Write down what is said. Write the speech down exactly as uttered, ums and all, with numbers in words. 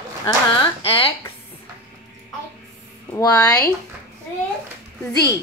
Uh-huh. X. X. Y. Z.